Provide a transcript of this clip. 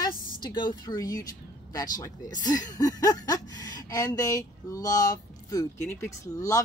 Just to go through a huge batch like this. And they love food. Guinea pigs love.